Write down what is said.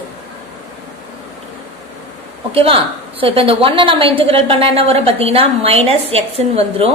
ஓகேவா? ஸோ இப்போ இந்த ஒன்னை நம்ம இன்டெகிரல் பண்ணா என்ன வரும் பார்த்தீங்கன்னா மைனஸ் எக்ஸ்ன்னு வந்துரும்.